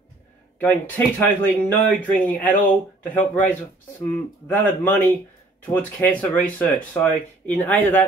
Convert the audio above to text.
Going teetotally, no drinking at all, to help raise some valid money towards cancer research. So in aid of that,